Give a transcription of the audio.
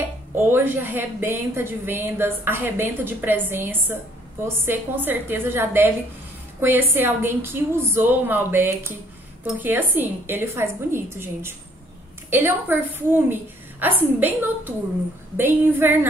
Hoje arrebenta de vendas, arrebenta de presença. Você com certeza já deve conhecer alguém que usou o Malbec, porque assim, ele faz bonito, gente. Ele é um perfume, assim, bem noturno, bem invernal.